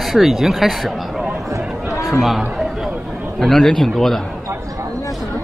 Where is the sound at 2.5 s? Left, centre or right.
Centre.